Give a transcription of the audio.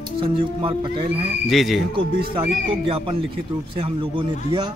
संजीव कुमार पटेल हैं। जी जी। उनको 20 तारीख को ज्ञापन लिखित रूप से हम लोगों ने दिया।